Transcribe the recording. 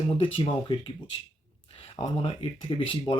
মধ্যে চিমা ওকেরকে বুঝি। আমার মনে হয় এর থেকে বেশি বলা।